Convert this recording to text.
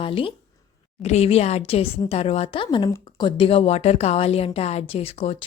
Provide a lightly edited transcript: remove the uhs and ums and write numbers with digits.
Gravy add చేసిన తర్వాత మనం కొద్దిగా వాటర్ కావాలి అంటే యాడ్ చేసుకోవచ్చు.